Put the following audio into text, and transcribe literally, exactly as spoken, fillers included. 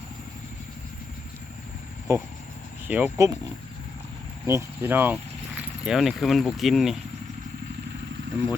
โอ้ เขียวกุ้ม นี่พี่น้อง แถวนี่คือมันบุกินนี่ มันบ่